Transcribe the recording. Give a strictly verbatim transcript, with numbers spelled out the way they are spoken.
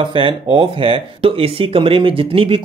Fan of है तो AC कमरे में जितनी भी।